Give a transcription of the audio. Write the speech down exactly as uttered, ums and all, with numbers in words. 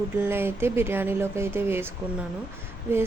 వీటిని అయితే బిర్యానీలోకి అయితే వేసుకున్నాను.